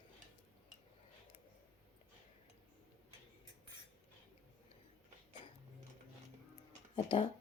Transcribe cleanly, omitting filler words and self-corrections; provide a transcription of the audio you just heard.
आता.